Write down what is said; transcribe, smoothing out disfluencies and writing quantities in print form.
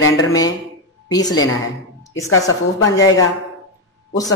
Grinder में piece लेना है। इसका सफूफ बन जाएगा। उस।